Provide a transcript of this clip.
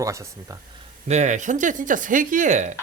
돌아가셨습니다. 네, 현재 진짜 세기의